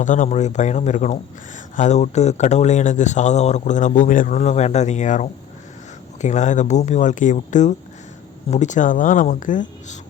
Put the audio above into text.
தான் நம்மளுடைய பயணம் இருக்கணும். அதை விட்டு கடவுளே எனக்கு சாக வரம் கொடுங்க, நான் பூமியில் இருக்கணும்னு வேண்டாதீங்க யாரும். ஓகேங்களா? இந்த பூமி வாழ்க்கையை விட்டு முடித்தாதான் நமக்கு.